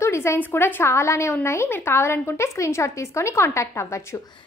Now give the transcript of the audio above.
Designs కూడా చాలానే ఉన్నాయి. మీరు కావాలనుకుంటే స్క్రీన్ షాట్ తీసుకొని కాంటాక్ట్ అవ్వచ్చు.